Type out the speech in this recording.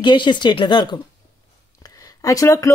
Gaseous ஸ்டேட்டில் தான் இருக்கும். ஆக்சுவலாக.